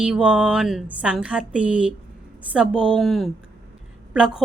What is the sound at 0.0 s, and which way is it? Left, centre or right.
A woman's voice, centre.